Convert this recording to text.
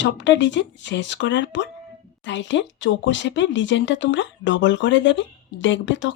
সবটা ডিজাইন শেষ করার পর সাইডের চৌকো শেপের ডিজাইনটা তোমরা ডবল করে দেবে, দেখবে।